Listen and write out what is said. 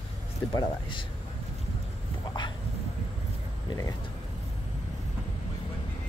Este Paradise. Buah. Miren esto.